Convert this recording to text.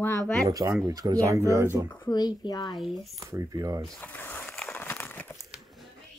Wow, He looks angry. It's got his angry eyes on. Creepy eyes. Creepy eyes.